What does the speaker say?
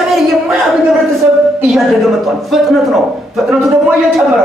የማያምን ህብረተሰብ እያደገ መጥቷል። ፍጥነት ነው። ፍጥነቱ ደግሞ እየጨመረ።